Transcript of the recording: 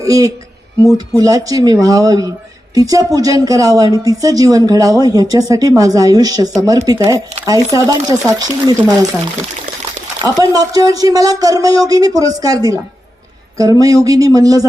एक मूठ फुलाची मी व्हावी, तिचं पूजन करावं आणि तिचं जीवन घडावं, ह्याच्यासाठी माझं आयुष्य समर्पित आहे. आईसाहेबांच्या साक्षीने मी तुम्हाला सांगते. आपण मागच्या वर्षी मला कर्मयोगिनी पुरस्कार दिला. कर्मयोगिनी म्हणलं.